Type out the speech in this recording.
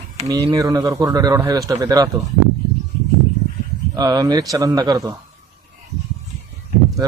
मी Nehrunagar Kurduwadi road highway stop येथे राहतो. मी रिक्षा धंदा करतो.